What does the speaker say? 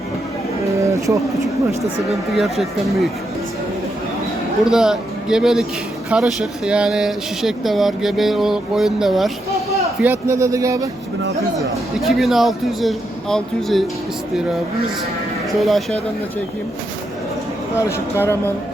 Çok küçük başta sıkıntı gerçekten büyük. Burada gebelik karışık, yani şişek de var, gebe o koyun da var. Fiyat ne dedik abi? 2600 lira. 2600 600 istiyor abimiz. Şöyle aşağıdan da çekeyim. Karışık Karaman.